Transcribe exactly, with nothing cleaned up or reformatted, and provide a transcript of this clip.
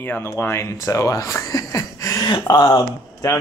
On the wine, so uh, um, down.